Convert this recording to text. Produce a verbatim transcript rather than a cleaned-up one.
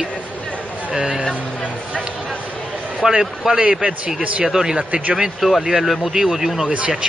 Ehm, quale, quale pensi che sia, Tony, l'atteggiamento a livello emotivo di uno che si accinge